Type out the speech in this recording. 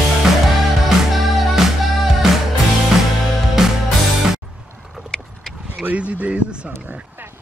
Lazy days of summer.